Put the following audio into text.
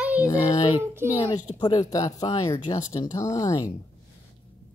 I managed to put out that fire just in time.